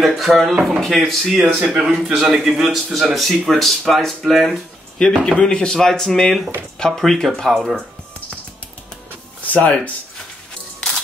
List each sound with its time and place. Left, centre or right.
0.0 s a man's voice: centre
1.4 s a man's voice: centre
4.5 s speech: centre
9.5 s speech: left